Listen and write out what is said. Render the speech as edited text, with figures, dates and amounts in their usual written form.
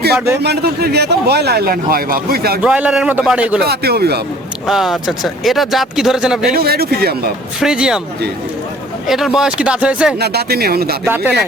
বাড়বে। মানে তো যেহেতু ব্রয়লার লাইন হয় বাপ, বুঝছো? ব্রয়লারের মতো বাড়ে এগুলো। খাওয়াতে হবে বাপ। আচ্ছা আচ্ছা, এটা জাত কি ধরেছেন আপনি? এটু ফ্রিজিয়ান বাপ। ফ্রিজিয়ান। জি জি। এটার বয়স কি দাঁত হয়েছে? না, দাঁতে নেই এখনো, দাঁতে দাঁতে নাই।